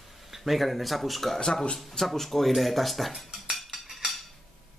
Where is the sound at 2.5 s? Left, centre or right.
Centre.